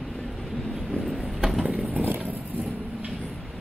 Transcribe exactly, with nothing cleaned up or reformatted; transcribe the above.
(no speech)